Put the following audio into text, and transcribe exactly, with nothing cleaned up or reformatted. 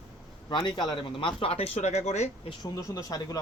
রানী কালারের মধ্যে মাত্র আঠাইশশো টাকা করে এই সুন্দর সুন্দর শাড়িগুলো।